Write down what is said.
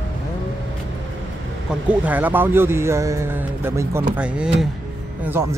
Đấy. Còn cụ thể là bao nhiêu thì để mình còn phải dọn.